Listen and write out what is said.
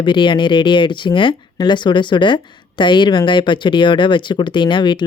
Biryani ready ஆகிடுச்சுங்க. நல்லா சுட சுட தயிர் வெங்காய பச்சடியோடு வச்சு கொடுத்தீங்கன்னா வீட்டில்.